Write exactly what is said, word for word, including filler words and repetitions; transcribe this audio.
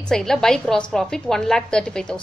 சைடில் by gross profit one lakh thirty five thousand.